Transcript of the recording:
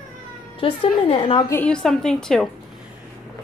Just a minute and I'll get you something too.